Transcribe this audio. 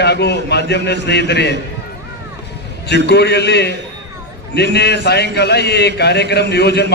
ಹಾಗೂ ಮಾಧ್ಯಮದ ಸ್ನೇಹಿತರೆ, ಚಿಕ್ಕೋಡಿಯಲ್ಲಿ ನಿನ್ನೆ ಸಾಯಂಕಾಲ ಈ ಕಾರ್ಯಕ್ರಮ ನಿಯೋಜನೆ.